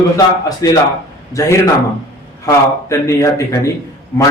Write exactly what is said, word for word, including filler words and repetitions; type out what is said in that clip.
असलेला जाहीरनामा हा त्यांनी या ठिकाणी.